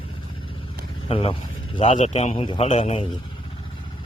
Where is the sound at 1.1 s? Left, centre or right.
Left.